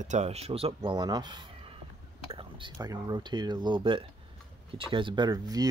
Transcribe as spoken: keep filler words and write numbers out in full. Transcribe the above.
It uh, shows up well enough. Let me see if I can rotate it a little bit, get you guys a better view.